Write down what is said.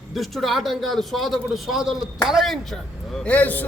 దుష్టుడు ఆటంకాలు, శోధకుడు శోధనలు తొలగించండి. యేసు.